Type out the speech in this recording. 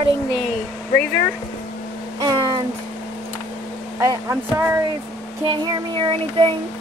The RZR, and I'm sorry if you can't hear me or anything.